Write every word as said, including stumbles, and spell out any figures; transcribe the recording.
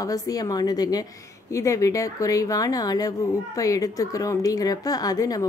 அவசியமானதுங்க. இதை விட குறைவான அளவு உப்பை எடுத்துக்கிறோம் அப்படிங்கிறப்ப அது நம்ம